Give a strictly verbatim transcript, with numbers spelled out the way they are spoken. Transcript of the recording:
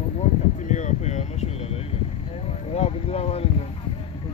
Go on. See me up here on my shoulder there, you know. What happened to that man in there?